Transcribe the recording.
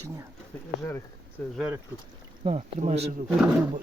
Чи ні? Жерех, це жерех тут. На, тримайся, Вирізу. вирізуба.